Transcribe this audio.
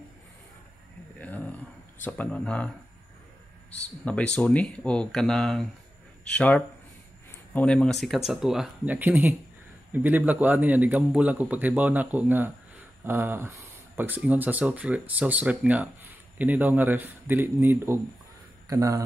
Sa panon ha, nabay Sony o kanang Sharp, mao na mga sikat sa atoa. Nya kini, bilib lang ko ani niya, nigambo lang ko paghibaw nako nga pag ingon sa sales rep nga kini daw nga ref dili need og kana.